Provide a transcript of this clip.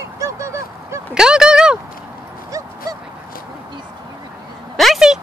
Go, go, go. Go, go, go. Go, go. Maxie.